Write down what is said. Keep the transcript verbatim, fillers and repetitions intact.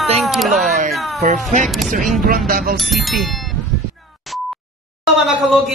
Thank you, Lord. Perfect, Mister Ingrown, Davao City. Mga kalugi.